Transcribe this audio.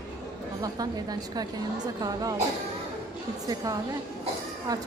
Allah'tan evden çıkarken yanımıza kahve aldık. Filtre kahve. Artık.